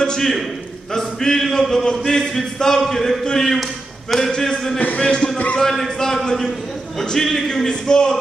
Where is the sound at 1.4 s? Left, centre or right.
Centre.